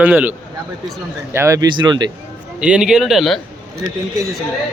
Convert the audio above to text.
వందలు. 50 పీసులు ఉంటాయి. 50 పీసులు ఉంటాయి. ఇది ఎన్ని కేజీలు ఉంటాయి అన్న? ఇది 10 కేజీస్.